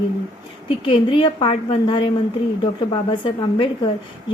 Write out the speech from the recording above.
गेली. ती केंद्रीय पाटबंधारे मंत्री डॉ. बाबासाहेब आंबेडकर.